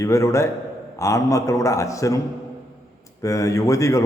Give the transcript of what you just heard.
ഇവരുടെ ആൺമക്കളുടെ അച്ഛനും യുവതികളും.